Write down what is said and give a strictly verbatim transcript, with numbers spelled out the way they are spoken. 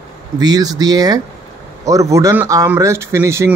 Wheels दिए हैं और wooden armrest finishing.